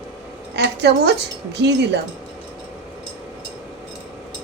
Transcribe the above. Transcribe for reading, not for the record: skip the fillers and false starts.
1 চামচ ঘি দিলাম।